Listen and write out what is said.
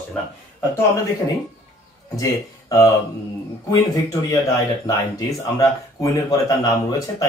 না। তো আমরা দেখে নিই যে Queen Victoria died at 90s। আমরা কুইনের পরে তার নাম রয়েছে, তাই।